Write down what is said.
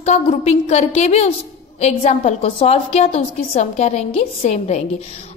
का ग्रुपिंग करके भी उस एग्जाम्पल को सॉल्व किया तो उसकी सम क्या रहेंगी, सेम रहेंगी।